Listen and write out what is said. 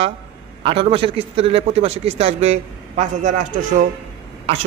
18 মাসের কিস্তিতে নিলে প্রতি মাসে কিস্তি আসবে 5800।